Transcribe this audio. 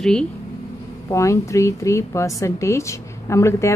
3.33% நம்மளுக்கு தேவை.